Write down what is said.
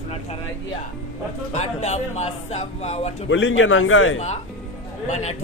Tunatarajia Adam Masava watoto Bolinge na Ngae. Bana.